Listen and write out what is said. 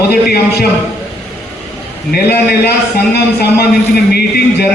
మొదటి అంశం, నెల నెల సంఘం సంబంధించిన మీటింగ్.